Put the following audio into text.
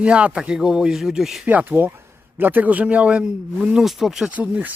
Dnia takiego, jeżeli chodzi o światło, dlatego że miałem mnóstwo przecudnych.